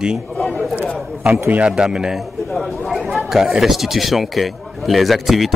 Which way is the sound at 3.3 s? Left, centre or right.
Centre.